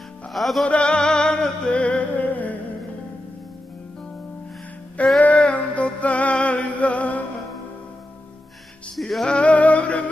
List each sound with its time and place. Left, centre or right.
0.3 s music: centre
0.7 s music: left
1.7 s music: left
2.1 s music: left
5.2 s music: left
8.9 s music: centre
9.2 s music: left